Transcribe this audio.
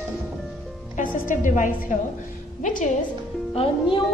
Assistive device here, which is a new